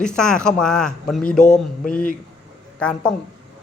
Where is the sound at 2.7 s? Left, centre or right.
Centre.